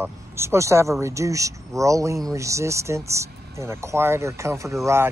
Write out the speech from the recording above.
It's supposed to have a reduced rolling resistance and a quieter, comforter ride.